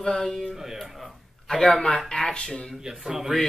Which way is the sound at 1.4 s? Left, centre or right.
Centre.